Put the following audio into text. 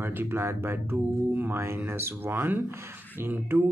Multiplied by 2 minus 1 into.